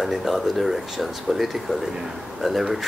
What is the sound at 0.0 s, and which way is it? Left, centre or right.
Speech, centre.